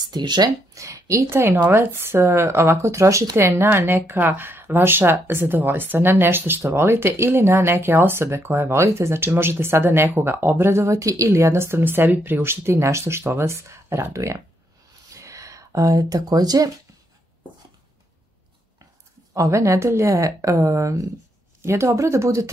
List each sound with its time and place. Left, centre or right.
0.0 s speech: right
0.7 s a woman's voice: right
1.3 s speech: right
19.3 s a woman's voice: right